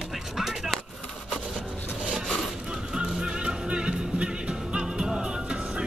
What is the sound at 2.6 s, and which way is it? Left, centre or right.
Music, right.